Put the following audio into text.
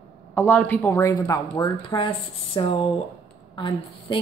A lot of people rave about WordPress, so I'm